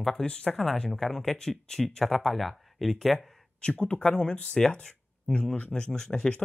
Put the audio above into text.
Não vai fazer isso de sacanagem, o cara não quer te atrapalhar. Ele quer te cutucar nos momentos certos, nas questões.